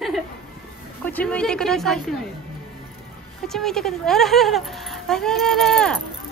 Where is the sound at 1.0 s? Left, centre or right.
Centre.